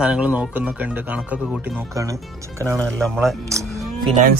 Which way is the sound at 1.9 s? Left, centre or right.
Centre.